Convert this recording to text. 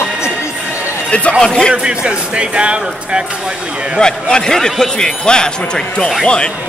It's on hit. I wonder if he was going to stay down or tech slightly. Yeah. Right. On hit, it puts me in clash, which I don't want.